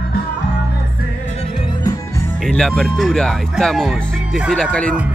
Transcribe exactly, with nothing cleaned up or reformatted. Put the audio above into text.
En la apertura estamos desde la calendaria.